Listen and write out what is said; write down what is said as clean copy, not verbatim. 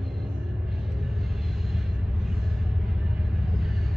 (no speech)